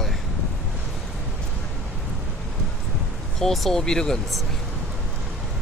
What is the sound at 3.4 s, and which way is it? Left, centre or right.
Speech, centre.